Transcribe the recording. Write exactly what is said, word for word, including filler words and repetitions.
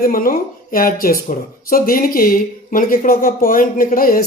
మనం యాడ్ చేసుకోవడం. సో దీనికి మనకి ఇక్కడ ఒక పాయింట్ని ఇక్కడ.